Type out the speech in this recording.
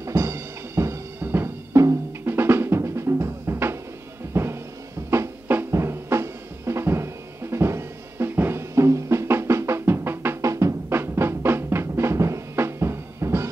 (no speech)